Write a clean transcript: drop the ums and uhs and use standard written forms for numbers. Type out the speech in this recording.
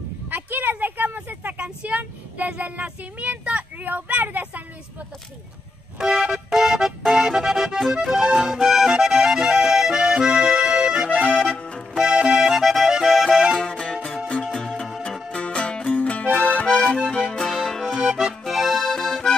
Aquí les dejamos esta canción desde el nacimiento Río Verde, San Luis Potosí.